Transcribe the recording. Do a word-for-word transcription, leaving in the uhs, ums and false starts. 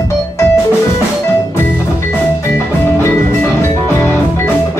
(no speech)